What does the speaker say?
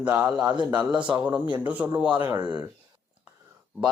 அது நல்ல சகுனம் என்று சொல்லுவார்கள்.